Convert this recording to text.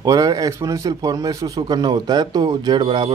और अगर exponential form में इसको शो करना होता है तो z बराबर।